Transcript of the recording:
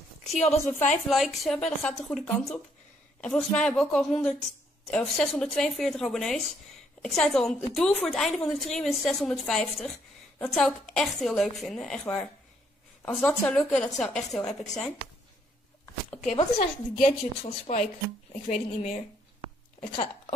Ik zie al dat we 5 likes hebben. Dat gaat de goede kant op. En volgens mij hebben we ook al 100, of 642 abonnees. Ik zei het al, het doel voor het einde van de stream is 650. Dat zou ik echt heel leuk vinden, echt waar. Als dat zou lukken, dat zou echt heel epic zijn. Oké, wat is eigenlijk de gadget van Spike? Ik weet het niet meer. Ik ga...